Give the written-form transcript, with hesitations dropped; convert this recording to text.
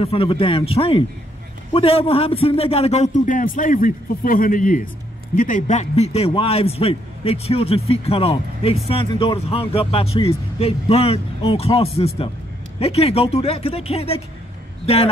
In front of a damn train. What the hell gonna happen to them? They gotta go through damn slavery for 400 years. Get their back beat, their wives raped, their children feet cut off, their sons and daughters hung up by trees, they burned on crosses and stuff. They can't go through that because they can't. They down.